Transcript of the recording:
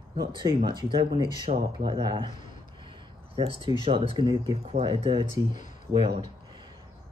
Not too much, you don't want it sharp like that. If that's too sharp, that's going to give quite a dirty weld.